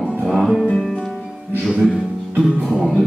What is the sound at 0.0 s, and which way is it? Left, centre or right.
Music, centre.